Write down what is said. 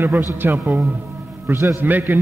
Universal Temple presents Making